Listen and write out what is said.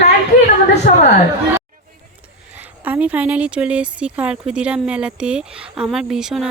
কি আমাদের সবার। আমি ফাইনালি চলে এসেছি ক্ষুদিরাম মেলাতে। আমার ভীষণ।